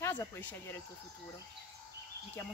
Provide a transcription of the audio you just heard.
Casa puoi scegliere il tuo futuro. Mi chiamo